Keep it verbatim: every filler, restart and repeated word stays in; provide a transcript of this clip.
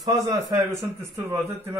Fazaların fərqi üçün düstur vardır. Deməli,